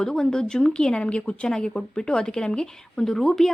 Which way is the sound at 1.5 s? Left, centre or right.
Centre.